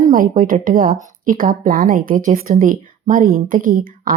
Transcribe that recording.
అయిపోయేటట్టుగా ఇక ప్లాన్ అయితే చేస్తుంది. మరి ఇంతకీ.